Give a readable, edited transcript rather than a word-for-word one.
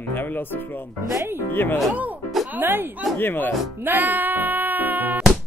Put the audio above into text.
Jeg vil også slå han. Nei! Gi meg den. Nei! Gi meg den. Nei!